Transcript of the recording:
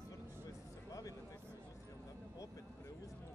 Tvrtke koje su se bavile tekstilnom industrijom da opet preuzmu.